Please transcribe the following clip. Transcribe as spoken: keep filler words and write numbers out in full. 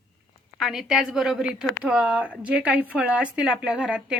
आणि त्याचबरोबर इथं जे काही फळं असतील आपल्या घरात ते.